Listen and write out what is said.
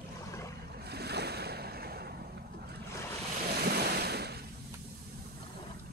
(no speech)